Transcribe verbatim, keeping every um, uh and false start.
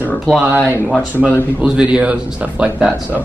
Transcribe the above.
And reply and watch some other people's videos and stuff like that. So.